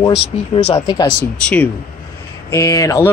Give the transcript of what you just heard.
Speakers. I think I see two. And a little